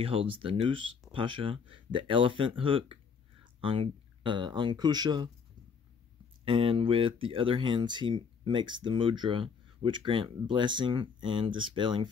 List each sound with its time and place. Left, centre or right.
0.0 s speech: right
6.4 s speech: centre